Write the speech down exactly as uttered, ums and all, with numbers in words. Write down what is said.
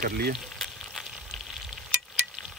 कर लिए।